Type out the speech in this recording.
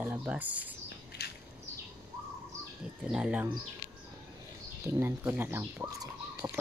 Labas. Dito na lang. Tingnan ko na lang po.